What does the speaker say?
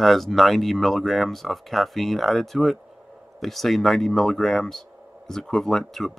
Has 90 milligrams of caffeine added to it. They say 90 milligrams is equivalent to